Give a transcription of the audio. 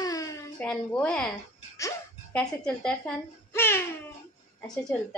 Fan वो है, कैसे चलता है फैन? ऐसे चलता।